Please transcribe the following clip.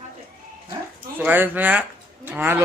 तो गाइस, इसमें हमारा।